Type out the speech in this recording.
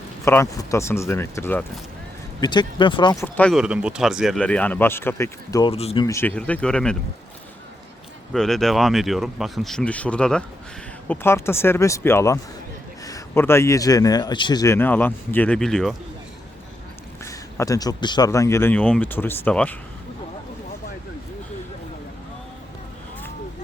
Frankfurt'tasınız demektir zaten. Bir tek ben Frankfurt'ta gördüm bu tarz yerleri yani. Başka pek doğru düzgün bir şehirde göremedim. Böyle devam ediyorum. Bakın şimdi şurada da bu parkta serbest bir alan. Burada yiyeceğini, içeceğini alan gelebiliyor. Zaten çok dışarıdan gelen yoğun bir turist de var.